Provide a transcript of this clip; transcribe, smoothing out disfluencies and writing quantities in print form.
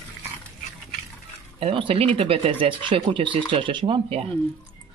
Edhe mos e lini të bëhet e zezë, kështu e kuqe si është, e shikon? Ja.